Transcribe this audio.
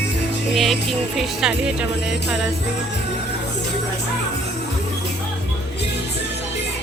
हे किंगफिश थाली, ह्याच्यामध्ये फरसबी.